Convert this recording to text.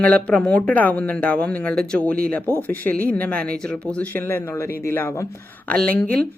Promoted ആവുന്നുണ്ടാവാം നിങ്ങളുടെ ജോലിയിൽ. അപ്പോൾ ഒഫീഷ്യലി ഇന്ന മാനേജർ പൊസിഷനിൽ എന്നുള്ള രീതിയിലാവാം. അല്ലെങ്കിൽ